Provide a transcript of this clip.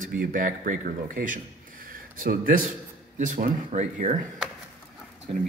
To be a backbreaker location. So this one right here is going to be